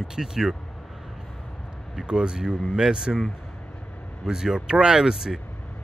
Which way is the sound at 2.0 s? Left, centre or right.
Centre.